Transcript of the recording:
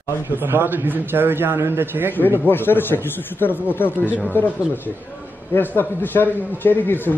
Abi bizim çay ocağının önünde çekek mi? Şöyle boşları çek. Yusuf şu tarafı o taraftan çek, bu taraftan da çek. Esnaf bir dışarı içeri girsin.